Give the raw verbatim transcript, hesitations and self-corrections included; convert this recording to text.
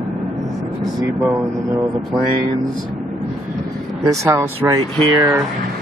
There's a gazebo in the middle of the plains. This house right here.